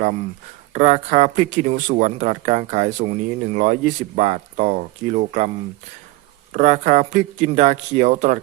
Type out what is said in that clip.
รัม ราคาพริกขี้หนูสวนตลาดกลางขายส่งนี้ 120 บาทต่อกิโลกรัม ราคาพริกจินดาเขียวตลาด